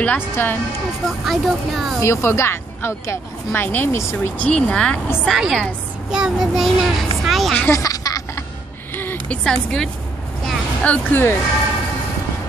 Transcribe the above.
Last time. I don't know. You forgot. Okay. My name is Regina Isaias. Yeah, Regina Isaias. It sounds good? Yeah. Oh, good.